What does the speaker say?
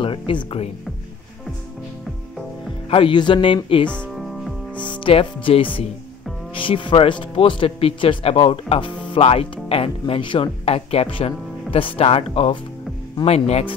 Is green. Her username is StephJC. She first posted pictures about a flight and mentioned a caption, "The start of my next